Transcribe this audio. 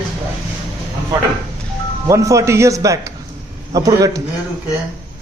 140 years back అప్పుడు కట్టి. Nehru came.